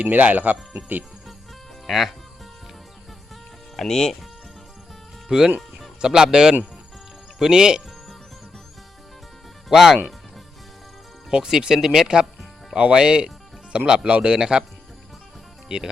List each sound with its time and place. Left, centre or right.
0.0 s speech: right
1.9 s speech: centre
3.8 s speech: centre
5.3 s speech: centre
9.6 s speech: centre
11.3 s speech: centre
15.7 s speech: right